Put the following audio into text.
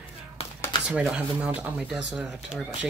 This time I don't have the mount on my desk, so I don't have to worry about shaking.